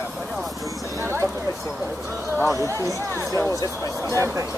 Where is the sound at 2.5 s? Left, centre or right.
Right.